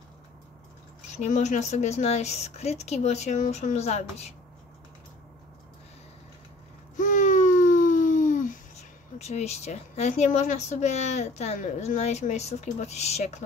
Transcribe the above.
Już nie można sobie znaleźć skrytki, bo cię muszą zabić. Oczywiście. Nawet nie można sobie znaleźć miejscówki, bo ci siekną.